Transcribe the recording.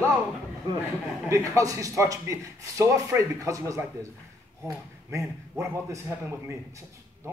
Because he started to be so afraid because he was like this. Oh, man, what about this happened with me? Don't.